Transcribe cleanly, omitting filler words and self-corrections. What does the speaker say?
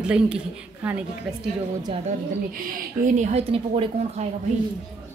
मतलब इनकी खाने की कैपेसिटी जो बहुत ज़्यादा। और इधर ये नेहा, इतने पकौड़े कौन खाएगा भाई?